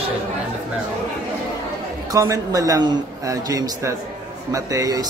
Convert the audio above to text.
And with Meryl. Comment mo lang, James, that Matteo is